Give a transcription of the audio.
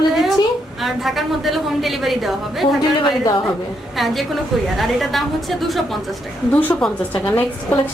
দিচ্ছি। আর ঢাকার মধ্যে হলে হোম ডেলিভারি দেওয়া হবে। হোম ডেলিভারি দেওয়া হবে। হ্যাঁ, যে কোনো কুরিয়ার। আর এটার দাম হচ্ছে 250 টাকা। 250 টাকা। নেক্সট।